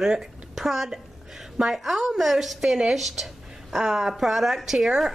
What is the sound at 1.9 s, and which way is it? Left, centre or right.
A woman's voice, centre.